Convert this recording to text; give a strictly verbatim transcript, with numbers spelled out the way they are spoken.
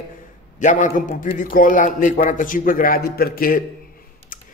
Diamo anche un po' più di colla nei quarantacinque gradi perché